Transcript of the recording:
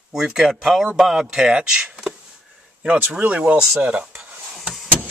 We've got power Bobtatch. You know, it's really well set up.